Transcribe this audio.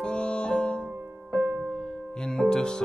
In Düsseldorf.